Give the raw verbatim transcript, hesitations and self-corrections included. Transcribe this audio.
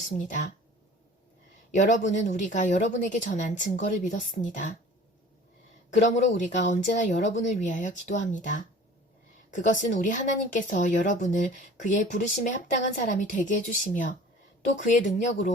것입니다. 여러분은 우리가 여러분에게 전한 증거를 믿었습니다. 그러므로 우리가 언제나 여러분을 위하여 기도합니다. 그것은 우리 하나님께서 여러분을 그의 부르심에 합당한 사람이 되게 해주시며 또 그의 능력으로.